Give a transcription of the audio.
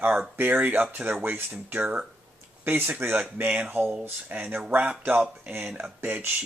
Are buried up to their waist in dirt, basically like manholes, and they're wrapped up in a bed sheet.